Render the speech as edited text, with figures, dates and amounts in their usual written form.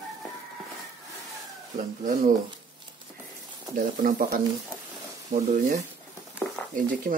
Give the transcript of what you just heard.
Pelan-pelan, oh. Adalah penampakan modulnya. Ejeknya.